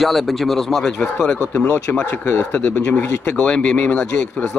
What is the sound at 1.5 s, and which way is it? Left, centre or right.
Speech, left.